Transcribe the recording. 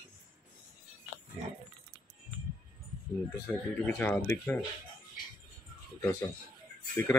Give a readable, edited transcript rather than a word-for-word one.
Motorcycle के पीछे हाथ दिख रहा है, छोटा सा दिख रहा है।